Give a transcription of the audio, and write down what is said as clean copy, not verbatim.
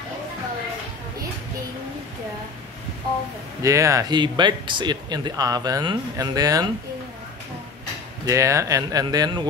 It in the oven. Yeah, he bakes it in the oven, and then In a pan. Yeah, and then.